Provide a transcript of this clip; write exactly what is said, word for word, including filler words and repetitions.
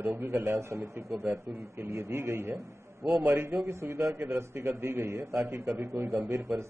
रोगी कल्याण समिति को बैतूल के लिए दी गई है, वो मरीजों की सुविधा के दृष्टिगत दी गई है, ताकि कभी कोई गंभीर परिस्थिति।